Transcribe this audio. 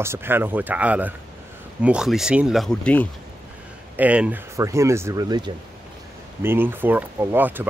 Subhanahu wa ta'ala, mukhlisin lahu din, and for him is the religion, meaning for Allah.